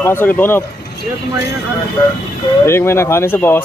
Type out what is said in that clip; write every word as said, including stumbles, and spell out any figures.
पाँच सौ के दोनों। एक महीना खाने से। एक महीना खाने से।